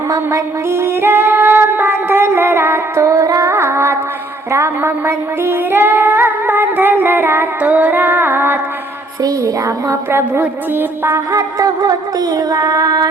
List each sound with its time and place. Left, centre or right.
0.1 s child singing: right
4.5 s music: right
7.6 s music: centre
9.2 s a sound: right
10.8 s music: right
11.3 s music: right